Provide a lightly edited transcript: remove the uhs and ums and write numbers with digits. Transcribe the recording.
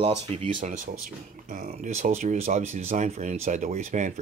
Philosophy of use on this holster. This holster is obviously designed for inside the waistband for